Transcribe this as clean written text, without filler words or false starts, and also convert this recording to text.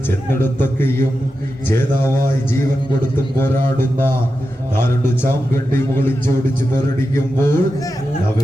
ചെന്നിടത്തൊക്കെയും ജേതാവായി ജീവൻ കൊടുത്തും പോരാടുന്ന രണ്ട് ചാമ്പ്യൻ ടീമുകൾ ഇഞ്ചോടിച്ച് പോരടിക്കുമ്പോൾ.